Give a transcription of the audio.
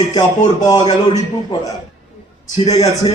কাপড় পাওয়া গেল রিপু করা, ছিঁড়ে গেছে।